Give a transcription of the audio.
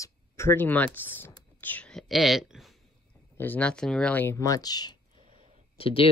Pretty much it. There's nothing really much to do.